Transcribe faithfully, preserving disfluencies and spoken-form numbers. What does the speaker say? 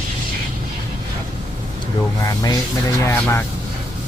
ดูงานไม่ไม่ได้แย่มาก